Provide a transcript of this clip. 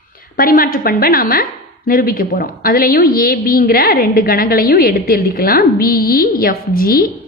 பரிமாற்று பண்பை நாம் நிரூபிக்க போகிறோம். அதுலேயும் ஏபிங்கிற ரெண்டு கணங்களையும் எடுத்து எழுதிக்கலாம். BEFG.